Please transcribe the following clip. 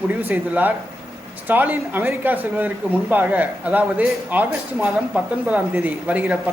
முடிவு செய்துள்ளார். ஸ்டாலின் அமெரிக்கா செல்வதற்கு முன்பாக, அதாவது ஆகஸ்ட் மாதம் 19ஆம் தேதி, வருகிற